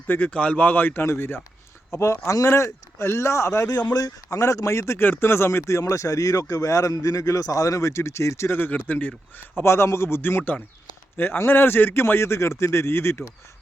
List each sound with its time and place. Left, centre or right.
0.1 s a man's voice: left
3.9 s speech: left
4.9 s speech: left
8.4 s a man's voice: left
9.6 s a man's voice: left